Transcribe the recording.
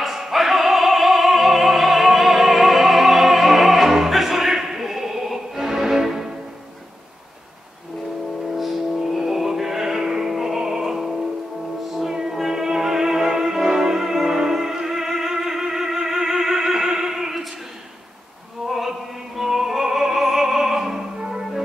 Свою судьбу. Верно, смерть одна.